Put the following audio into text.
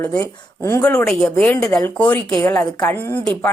பொழுது உங்களுடைய வேண்டுதல் கோரிக்கைகள் அது கண்டிப்பா.